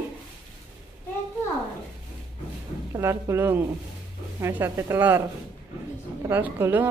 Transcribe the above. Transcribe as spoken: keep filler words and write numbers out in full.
Telur. Telur gulung. Sate telur. Telur gulung.